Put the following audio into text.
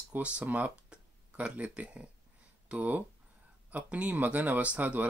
को समाप्त कर लेते हैं। तो अपनी मगन अवस्था द्वारा।